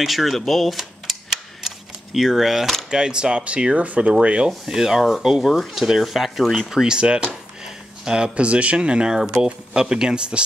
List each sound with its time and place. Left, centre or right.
0.0 s tick-tock: centre
2.1 s speech: centre
2.9 s speech: right
4.0 s speech: right
4.6 s speech: centre
6.7 s speech: centre
7.6 s a sound: centre
8.4 s speech: right